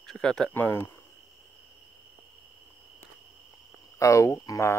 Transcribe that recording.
Check out that moon. Oh my